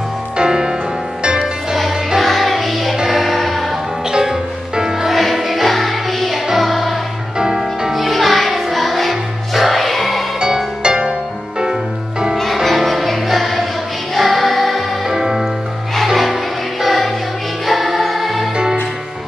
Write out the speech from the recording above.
So if you're gonna be a girl, or if you're gonna be a boy, you might as well enjoy it. And then when you're good, you'll be good. And then when you're good, you'll be good.